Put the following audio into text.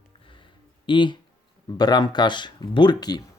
I bramkarz Burki.